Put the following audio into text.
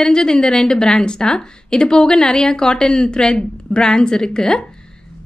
தெரிஞ்சது இந்த ரெண்டு பிராண்ட்ஸ் தான். இது போக நிறையா cotton thread brands இருக்குது.